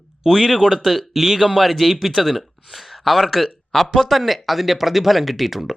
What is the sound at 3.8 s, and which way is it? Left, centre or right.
Speech, centre.